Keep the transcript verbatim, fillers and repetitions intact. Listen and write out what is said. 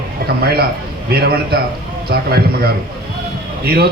ఒక మహిళ వీరవనిత చాకలి ఐలమ్మ గారు. ఈరోజు.